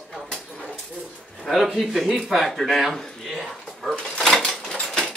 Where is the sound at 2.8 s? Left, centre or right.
Centre.